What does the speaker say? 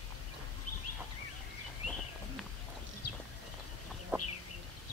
(no speech)